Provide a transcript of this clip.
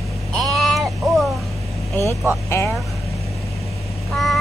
L U. Kok L? K.